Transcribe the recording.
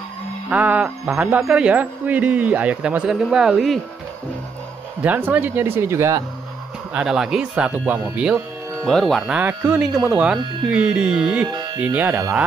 bahan bakar ya. Widih, ayo kita masukkan kembali. Dan selanjutnya di sini juga ada lagi satu buah mobil berwarna kuning teman-teman. Widih, ini adalah